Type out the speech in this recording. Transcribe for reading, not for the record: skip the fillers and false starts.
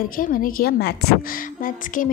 करके मैंने किया मैथ्स। मैथ्स के।